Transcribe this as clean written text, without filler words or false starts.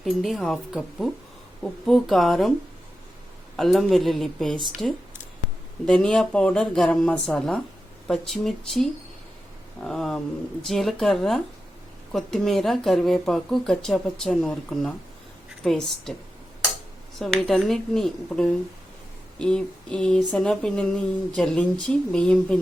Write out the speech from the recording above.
పిండి half cup, ఉప్పు, కారం, అల్లం వెల్లుల్లి పేస్ట్, ధనియా పౌడర్, గరం మసాలా, పచ్చిమిర్చి, జీలకర్ర, కొత్తిమీర, కరివేపాకు కచ్చాపచ్చా నూరుకున్న పేస్ట్. సో వీటన్నిటిని ఇప్పుడు ఈ శనగపిండిని జల్లించి బియ్యం పిండి.